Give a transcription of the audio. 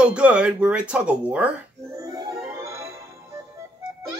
So good, we're at Tug of War.